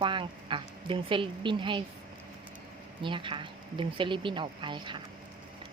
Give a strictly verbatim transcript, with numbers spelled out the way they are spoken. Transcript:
ว้างอ่ะดึงเส้นริบบิ้นให้ นี่นะคะ ดึงเส้นริบบิ้นออกไปค่ะ